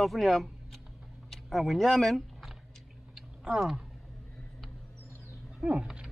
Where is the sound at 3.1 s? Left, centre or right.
Centre.